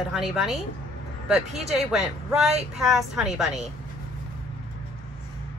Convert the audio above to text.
Honey Bunny. But PJ went right past Honey Bunny.